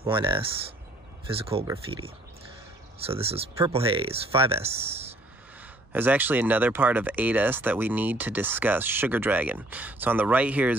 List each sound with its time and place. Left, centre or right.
0.0 s speech: centre
5.9 s speech: centre